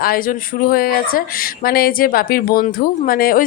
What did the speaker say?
আয়োজন শুরু হয়ে গেছে। মানে এই যে বাপির বন্ধু, মানে ওই।